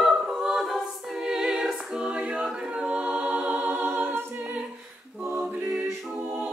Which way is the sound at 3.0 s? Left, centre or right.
Centre.